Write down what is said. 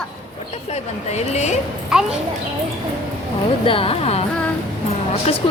Butterfly ಬಂತ ಎಲ್ಲಿ? ಹೌದಾ? ಅಕ್ಕ ಸ್ಕೂಲ್.